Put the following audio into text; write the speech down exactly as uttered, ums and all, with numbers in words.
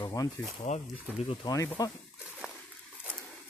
A one two five, just a little tiny bike.